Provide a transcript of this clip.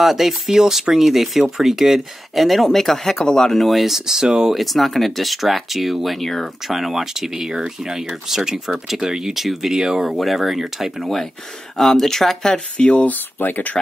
They feel springy, they feel pretty good, and they don't make a heck of a lot of noise, so it's not going to distract you when you're trying to watch TV or, you know, you're searching for a particular YouTube video or whatever and you're typing away. The trackpad feels like a